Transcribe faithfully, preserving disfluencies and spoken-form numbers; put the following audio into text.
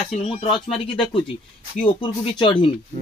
ଆସିନି। ମୁଁ ଟର୍ଚ୍ଚ ମାରିକି ଦେଖୁଛି କି ଉପରକୁ ବି ଚଢ଼ିନି।